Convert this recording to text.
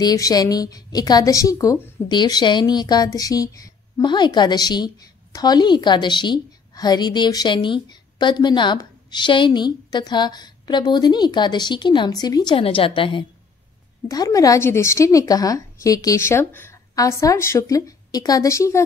देवशयनी एकादशी को देवशयनी एकादशी, महाएकादशी, थौली एकादशी, हरिदेवशयनी, पद्मनाभ शयनी तथा प्रबोधिनी एकादशी के नाम से भी जाना जाता है। धर्मराज युधिष्ठिर ने कहा, हे केशव, आषाढ़ शुक्ल एकादशी का